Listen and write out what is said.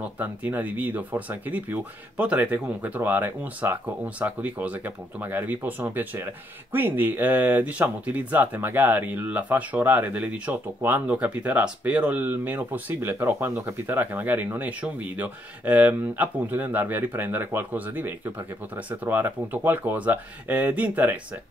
Un'ottantina di video, forse anche di più, potrete comunque trovare un sacco, un sacco di cose che appunto magari vi possono piacere. Quindi diciamo utilizzate magari la fascia oraria delle 18 quando capiterà, spero il meno possibile, però quando capiterà che magari non esce un video, appunto di andarvi a riprendere qualcosa di vecchio, perché potreste trovare appunto qualcosa di interesse.